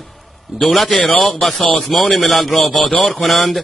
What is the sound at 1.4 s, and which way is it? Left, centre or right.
A man's voice, centre.